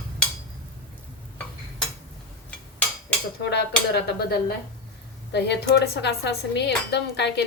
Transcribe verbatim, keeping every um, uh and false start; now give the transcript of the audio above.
याचा थोडा कलर आता बदललाय. तर हे थोडंसं असं असं मी एकदम काय केलं.